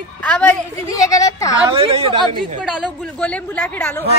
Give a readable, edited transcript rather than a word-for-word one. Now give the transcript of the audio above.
अब ये गलत था। अभिजीत को डालो, गोले में बुला के डालो।